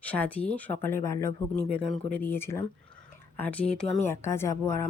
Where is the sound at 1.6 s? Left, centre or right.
Right.